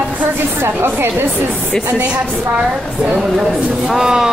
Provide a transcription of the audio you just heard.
Kyrgyz stuff. Okay, this is, and they have scarves. Oh.